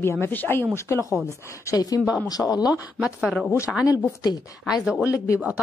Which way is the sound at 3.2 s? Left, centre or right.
Centre.